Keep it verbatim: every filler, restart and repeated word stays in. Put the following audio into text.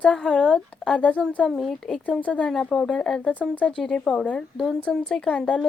हळद, अर्धा चमचा मीठ, एक चमचा धना पावडर, अर्धा चमचा जिरे पावडर, दोन चमचे कांदा.